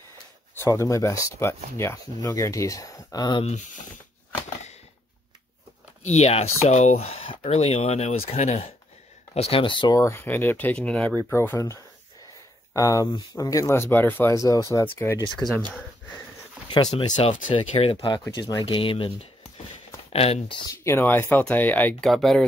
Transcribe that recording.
So I'll do my best, but yeah, no guarantees. Yeah, so early on I was kind of sore. I ended up taking an ibuprofen. I'm getting less butterflies though, so that's good, just because I'm trusting myself to carry the puck, which is my game, and you know, I felt I got better.